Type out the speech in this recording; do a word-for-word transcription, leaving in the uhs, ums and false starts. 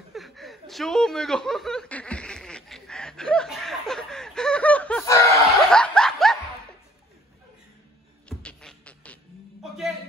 超無言。オッケー。